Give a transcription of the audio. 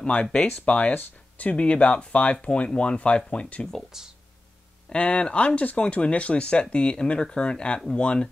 My base bias to be about 5.1, 5.2 volts. And I'm just going to initially set the emitter current at 1